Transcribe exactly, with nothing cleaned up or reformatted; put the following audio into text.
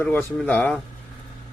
들어갔습니다.